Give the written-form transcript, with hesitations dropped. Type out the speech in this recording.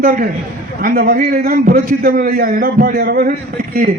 அந்த வகையிலே தான் புரட்சி தமிழர் ஐயா எடப்பாடியார் அவர்கள் இன்றைக்கு.